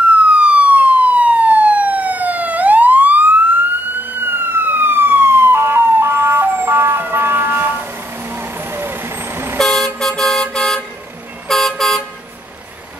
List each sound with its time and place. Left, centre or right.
0.3 s emergency vehicle: right
9.6 s vehicle: centre
11.4 s toot: centre